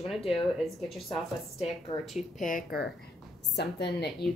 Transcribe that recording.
You want to do is get yourself a stick or a toothpick or something that you